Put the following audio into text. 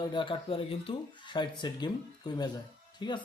এটা কাটতে পারে কিন্তু 60 সেট গেম কমে যায়, ঠিক আছে।